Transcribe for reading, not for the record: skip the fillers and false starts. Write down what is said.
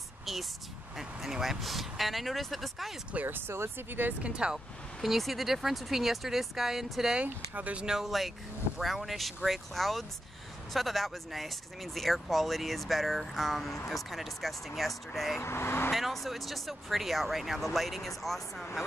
East, anyway. And I noticed that the sky is clear, so let's see if you guys can tell. Can you see the difference between yesterday's sky and today? How there's no like brownish gray clouds? So I thought that was nice because it means the air quality is better. It was kind of disgusting yesterday. And also it's just so pretty out right now. The lighting is awesome. I